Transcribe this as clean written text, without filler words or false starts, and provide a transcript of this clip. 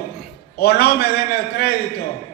O no me den el crédito.